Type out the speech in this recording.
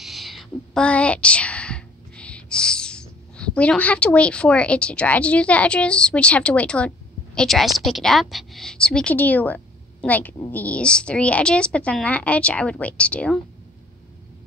But we don't have to wait for it to dry to do the edges. We just have to wait till it dries to pick it up. So we could do like these three edges, but then that edge I would wait to do.